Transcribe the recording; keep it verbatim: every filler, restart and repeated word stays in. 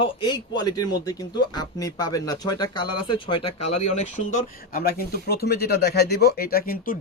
এই কোয়ালিটির মধ্যে কিন্তু আপনি পাবেন না। ছয়টা কালার আছে, ছয়টা কালারই অনেক সুন্দর। আমরা কিন্তু প্রথমে যেটা দেখাই দিব, এটা কিন্তু।